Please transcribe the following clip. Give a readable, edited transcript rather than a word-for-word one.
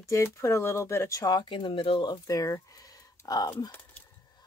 Did put a little bit of chalk in the middle of their